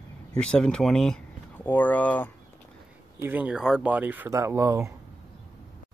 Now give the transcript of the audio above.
Your 720 or even your hard body for that low.